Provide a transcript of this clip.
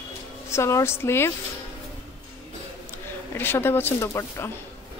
Salwar sleeve, এটার সাথে পাচ্ছেন দোপাট্টা।